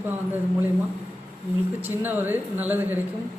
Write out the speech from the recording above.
வந்து அது மூலயமா உங்களுக்கு சின்ன ஒரு நல்லது கிடைக்கும்.